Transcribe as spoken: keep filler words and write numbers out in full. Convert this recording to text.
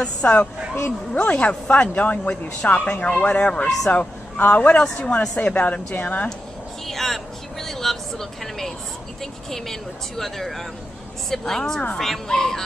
So he'd really have fun going with you shopping or whatever. So uh, what else do you want to say about him, Jana? He, um, he really loves little Kennamates. We think he came in with two other um, siblings ah. or family.